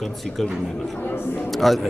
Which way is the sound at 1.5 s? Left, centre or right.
Centre.